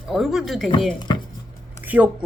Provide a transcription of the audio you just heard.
얼굴도 되게 귀엽고.